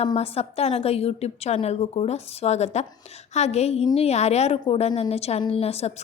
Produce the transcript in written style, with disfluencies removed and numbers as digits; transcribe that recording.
ನಮ್ಮ ಸಪ್ತಾನಗ ಯೂಟ್ಯೂಬ್ ಚಾನಲ್ಗೂ ಕೂಡ ಸ್ವಾಗತ. ಹಾಗೆ ಇನ್ನೂ ಯಾರ್ಯಾರು ಕೂಡ ನನ್ನ ಚಾನಲ್ನ.